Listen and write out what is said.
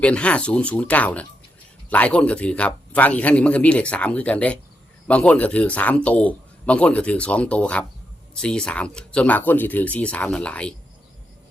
เป็น5009นะ หลายคนก็ถือครับ ฟังอีกครั้งนี้มันก็มีเลข3คือกันเด้ บางคนก็ถือ3โตวบางคนก็ถือ2โตวครับ43ส่วนมากคนที่ถือ43นั่นหลาย